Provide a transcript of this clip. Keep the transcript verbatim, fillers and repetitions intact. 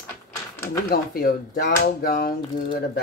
And we gonna feel doggone good about